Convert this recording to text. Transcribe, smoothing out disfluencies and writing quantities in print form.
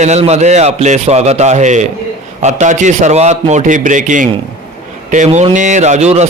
चॅनलमध्ये आपले स्वागत आहे. आत्ताची सर्वात मोठी ब्रेकिंग, टेंभुर्णी राजूर.